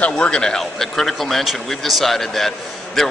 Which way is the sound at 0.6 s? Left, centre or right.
Centre.